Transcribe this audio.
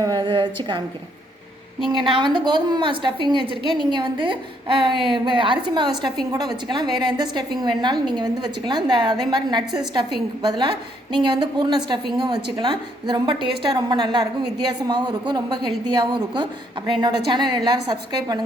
அதை வச்சு காமிக்கிறேன். நான் வந்து கோதுமை மாவு ஸ்டஃபிங் வச்சுருக்கேன். நீங்கள் வந்து அரிசி மாவு ஸ்டஃபிங் கூட வச்சுக்கலாம். வேறு எந்த ஸ்டஃபிங் வேணாலும் நீங்கள் வந்து வச்சுக்கலாம். அதே மாதிரி நட்ஸு ஸ்டஃபிங்க்கு பதிலாக நீங்கள் வந்து பூர்ண ஸ்டஃபிங்கும் வச்சுக்கலாம். இது ரொம்ப டேஸ்ட்டாக ரொம்ப நல்லாயிருக்கும், வித்தியாசமாகவும் இருக்கும், ரொம்ப ஹெல்த்தியாகவும் இருக்கும். அப்புறம் என்னோடய சேனல் எல்லோரும் சப்ஸ்கிரைப் பண்ணுங்கள்.